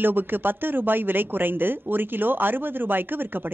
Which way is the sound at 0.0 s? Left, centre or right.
Right.